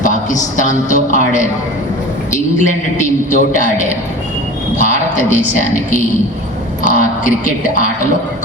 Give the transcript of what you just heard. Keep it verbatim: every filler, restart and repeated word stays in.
పాకిస్తాన్తో ఆడారు, ఇంగ్లాండ్ టీంతో ఆడారు. భారతదేశానికి ఆ క్రికెట్ ఆటలో.